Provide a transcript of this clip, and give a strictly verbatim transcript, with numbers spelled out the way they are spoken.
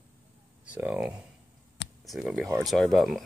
So this is gonna be hard. Sorry about my,